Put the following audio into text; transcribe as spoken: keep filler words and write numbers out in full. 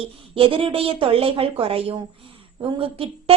எதிருடைய தொல்லைகள் குறையும். உங்ககிட்ட.